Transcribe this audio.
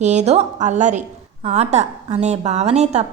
ఏదో అల్లరి, ఆట అనే భావనే తప్ప.